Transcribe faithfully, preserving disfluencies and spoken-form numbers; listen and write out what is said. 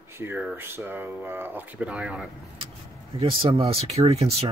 here, so uh, I'll keep an eye on it. I guess some uh, security concerns.